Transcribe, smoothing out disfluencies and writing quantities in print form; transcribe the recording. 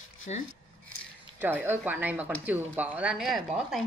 Hả? Trời ơi, quả này mà còn trừ vỏ ra nữa là bó tay.